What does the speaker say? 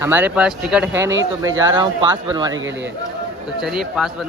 हमारे पास टिकट है नहीं तो मैं जा रहा हूँ पास बनवाने के लिए। तो चलिए पास।